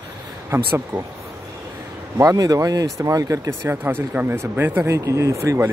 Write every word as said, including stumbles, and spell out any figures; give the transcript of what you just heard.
हम सबको। बाद में दवाइयाँ इस्तेमाल करके सेहत हासिल करने से बेहतर है कि यही फ्री वाली।